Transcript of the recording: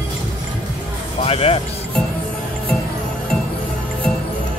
5X.